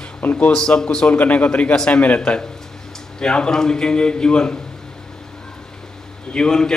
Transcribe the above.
उनको सबको सोल्व करने का तरीका सेम ही रहता है। तो यहाँ पर हम लिखेंगे गिवन। गिवन क्या?